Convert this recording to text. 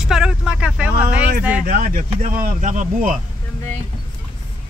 Parou de tomar café uma vez, é né? Verdade, aqui dava boa. Também.